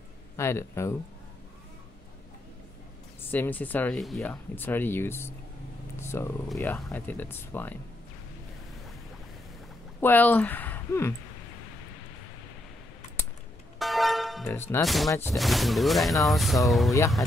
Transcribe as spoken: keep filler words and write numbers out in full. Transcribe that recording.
I don't know. Seems it's already, yeah, it's already used. So yeah, I think that's fine. Well, hmm. There's nothing much that we can do right now. So yeah, I